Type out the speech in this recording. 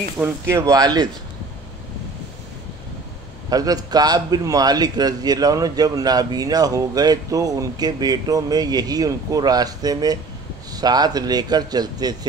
उनके वालिद हज़रत काब बिन मालिक रज़ी अल्लाह अन्हु जब नाबीना हो गए तो उनके बेटों में यही उनको रास्ते में साथ लेकर चलते थे।